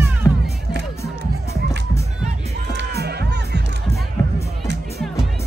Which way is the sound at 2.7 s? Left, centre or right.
Right.